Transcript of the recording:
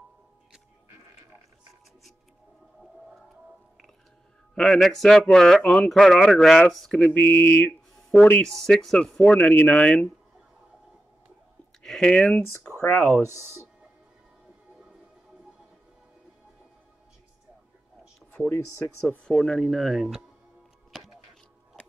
All right, next up, our on-card autographs. Going to be 46 of 499. Hans Crouse. 46 of 499.